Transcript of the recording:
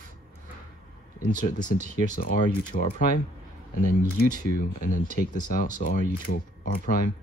Insert this into here, so R U2 R prime, and then U2, and then take this out, so R U2 R prime.